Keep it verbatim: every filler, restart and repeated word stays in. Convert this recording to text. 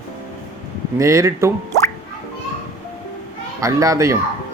നേരിട്ടും അല്ലാതെയും.